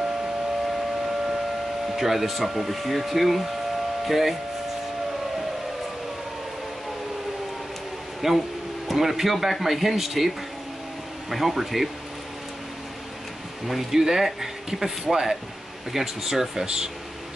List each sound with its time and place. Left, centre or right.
2.0 s speech: centre
8.2 s speech: centre
13.9 s speech: centre